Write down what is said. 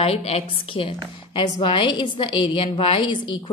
Write x square. As y is the area and y is equal.